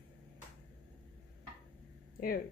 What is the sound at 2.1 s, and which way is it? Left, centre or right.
Speech, left.